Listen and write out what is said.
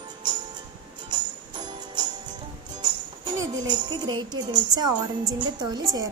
ഇനി ഇതിലേക്ക് ഗ്രേറ്റ് ചെയ്ത് വെച്ച ഓറഞ്ചിന്റെ തൊലി ചേർത്ത്.